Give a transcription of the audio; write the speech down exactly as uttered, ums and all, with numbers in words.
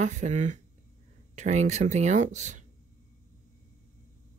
And trying something else.